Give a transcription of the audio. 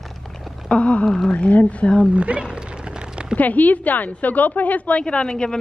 Oh, handsome. Okay, he's done. So go put his blanket on and give him